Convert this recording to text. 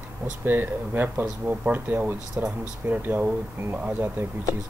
उस पर वेपर्स वो पड़ते हैं, वो जिस तरह हम स्पिरिट या वो आ जाते हैं कोई चीज़।